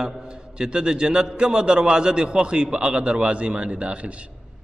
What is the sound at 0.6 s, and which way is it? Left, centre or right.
A man's voice, right.